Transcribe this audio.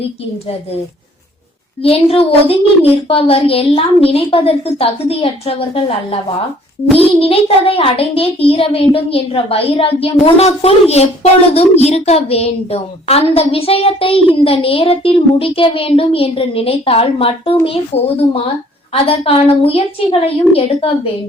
இருக்கின்றது என்று ஒதுங்கி நிற்பவர் எல்லாம் நினைப்பதற்கு தகுதியற்றவர்கள் அல்லவா? நீ நினைத்ததை அடைந்தே தீர வேண்டும் என்ற வைராக்கியம் உனக்குள் எப்பொழுதும் இருக்க வேண்டும். அந்த விஷயத்தை இந்த நேரத்தில் முடிக்க வேண்டும் என்று நினைத்தால் மட்டுமே போதுமா? அதற்கான முயற்சிகளையும் எடுக்க வேண்டும்.